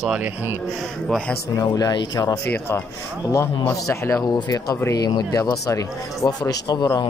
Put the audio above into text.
الصالحين وحسن أولئك رفيقا. اللهم افسح له في قبره مد بصره، وافرش قبره.